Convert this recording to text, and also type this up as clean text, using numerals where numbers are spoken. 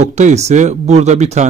Nokta ise burada bir tane.